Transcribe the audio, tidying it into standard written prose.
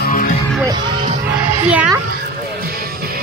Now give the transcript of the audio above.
Wait. Yeah?